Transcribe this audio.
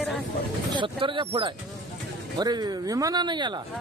70च्या पुढं आहे. बरे, विमानानं गेला.